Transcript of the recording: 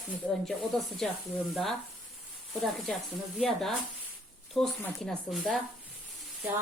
Önce oda sıcaklığında bırakacaksınız ya da tost makinesinde.